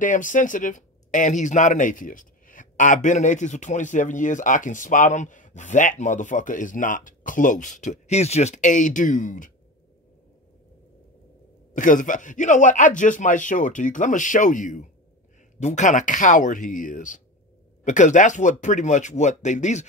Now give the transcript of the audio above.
Damn sensitive, and he's not an atheist. I've been an atheist for 27 years. I can spot him. That motherfucker is not close to. He's just a dude. Because if I, you know what? I just might show it to you, because I'm going to show you the kind of coward he is. Because that's what pretty much what they, these.